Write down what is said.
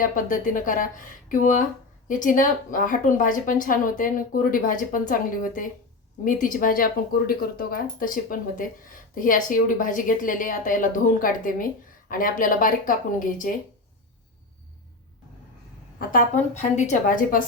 या पद्धतीनं करा किंवा याची ना हटून भाजी पण छान होते आणि कोरडी भाजी पण चांगली होते. मेथीची भाजी आपण कोरडी करतो का तशी पण होते. तर ही अशी एवढी भाजी घेतलेली आहे. आता याला धुवून काढते मी आणि आपल्याला बारीक कापून घ्यायचे. आता आपण फांदीच्या भाजीपासून.